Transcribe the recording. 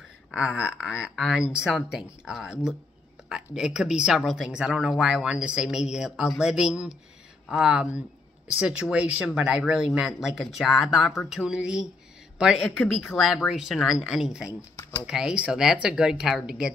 On something. It could be several things. I don't know why I wanted to say maybe a living situation, but I really meant like a job opportunity. But it could be collaboration on anything. Okay, so that's a good card to get.